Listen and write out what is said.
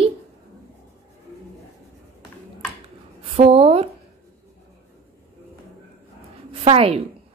4, 5.